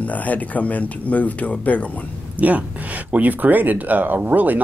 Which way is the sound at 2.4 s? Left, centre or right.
Right.